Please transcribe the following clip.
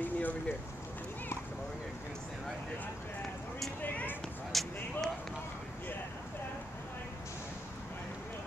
Meet me over here. Come over here. You're gonna stand right here. Not bad. What were you thinking? Right on this Angle? Yeah, not bad. I like it. All right, here we go.